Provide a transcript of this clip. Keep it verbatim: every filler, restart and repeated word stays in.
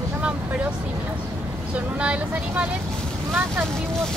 Se llaman prosimios. Son uno de los animales más antiguos.